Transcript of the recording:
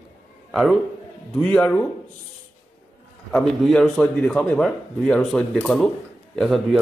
আৰু 2 আৰু আমি 2 আৰু 6 দি দেখুৱাম। এইবাৰ 2 আৰু 6 দেখুৱালোঁ, ইয়াৰ 2।